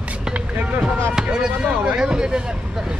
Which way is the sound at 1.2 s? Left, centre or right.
Centre.